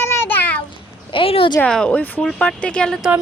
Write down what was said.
দাও। এই রোজা, ওই ফুল পাড়তে গেলে তো আমি।